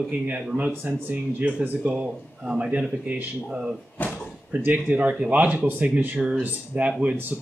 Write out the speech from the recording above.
Looking at remote sensing, geophysical identification of predicted archaeological signatures that would